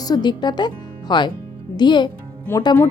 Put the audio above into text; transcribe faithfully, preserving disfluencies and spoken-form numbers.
দিকটাতে হয়। দিয়ে মোটামুটি।